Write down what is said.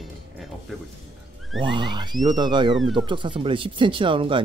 예, up되고 있습니다. 와, 이러다가 여러분들 넓적사슴벌레 10cm 나오는 거 아니에요?